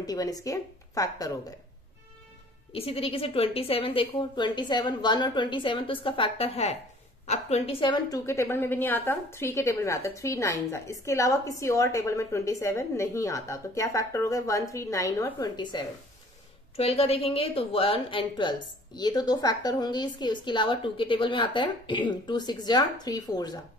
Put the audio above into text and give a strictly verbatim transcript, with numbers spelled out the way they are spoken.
One इसके factor हो गए। इसी तरीके से ट्वेंटी सेवन देखो, twenty seven one और ट्वेंटी सेवन तो इसका फैक्टर है। अब twenty seven to के टेबल में भी नहीं आता, थ्री के टेबल में आता, थ्री नाइन जा। इसके अलावा किसी और टेबल में ट्वेंटी सेवन नहीं आता। तो क्या फैक्टर हो गए, one, three, nine और twenty seven. Twelve का देखेंगे तो one and twelve, ये तो दो फैक्टर होंगे इसके। उसके अलावा टू के टेबल में आता है, टू सिक्स जा, थ्री फोर जा।